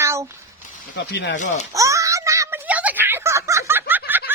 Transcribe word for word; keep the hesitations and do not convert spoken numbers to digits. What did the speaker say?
เอา แล้วก็พี่นาก็ โอ้น้ำมันเยี่ยวใส่ขา